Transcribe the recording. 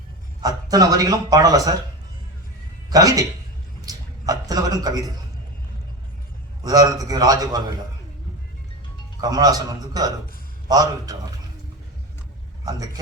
அத்தனை வரிகளும் பாடலை சார், கவிதை. அத்தனை வரியும் கவிதை. உதாரணத்துக்கு ராஜபார்வையில் கமல்ஹாசன் வந்து அது பார்வையிட்டார். அந்த.